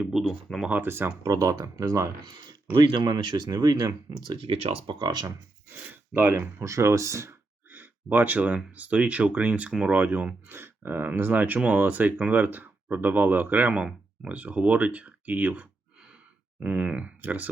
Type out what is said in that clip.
Буду намагатися продати. Не знаю, вийде в мене щось, не вийде. Це тільки час покаже. Далі, вже ось бачили сторіччя українському радіо. Не знаю чому, але цей конверт продавали окремо. Ось говорить Київ.